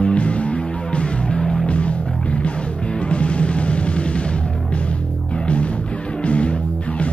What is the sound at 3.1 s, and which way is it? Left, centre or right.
Music, left.